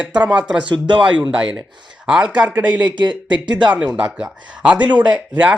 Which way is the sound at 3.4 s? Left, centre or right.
Right.